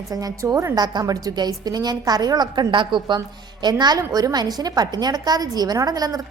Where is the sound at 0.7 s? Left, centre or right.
Right.